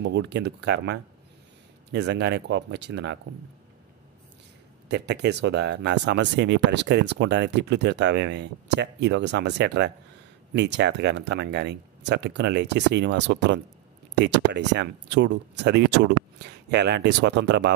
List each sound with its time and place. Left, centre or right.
0.0 s speech: right
4.8 s speech: right